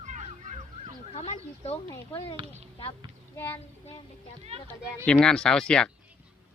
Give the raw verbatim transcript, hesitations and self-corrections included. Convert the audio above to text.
เขามันสิโตให้คนหนึงจับแดนแดนไปจับแล้วก็แดน ทีมงานสาวเสียก